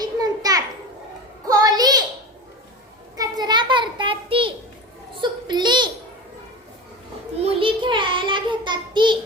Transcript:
म्हणतात. खोली. कचरा भरतात ती. सुपली. मुली खेळायला घेतात ती.